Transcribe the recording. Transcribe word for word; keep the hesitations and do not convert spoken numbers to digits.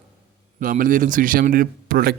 അമലതീരം സുരേഷാമിന്റെ ഒരു പ്രൊഡക്റ്റ്.